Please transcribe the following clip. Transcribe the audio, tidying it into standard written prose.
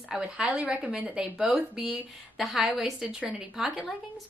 I would highly recommend that they both be the high-waisted Trinity pocket leggings.